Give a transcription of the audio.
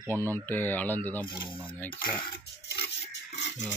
போடணுன்ட்டு அளந்து தான் போடுவோம் நாங்கள் ஆக்சுவலாக.